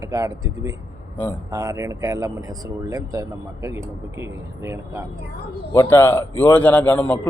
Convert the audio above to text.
ನಾಟಕ ಆಡ್ತಿದ್ವಿ. ಆ ರೇಣುಕಾ ಎಲ್ಲಮ್ಮನ ಹೆಸರು ಒಳ್ಳೆ ಅಂತ ನಮ್ಮ ಅಕ್ಕಗೆ ಇನ್ನೊಬ್ಬಾಕಿ ರೇಣುಕಾ ಅಂತ ಇಟ್ರು. ಒಟ್ಟು ಏಳು ಜನ ಗಂಡು ಮಕ್ಕಳು.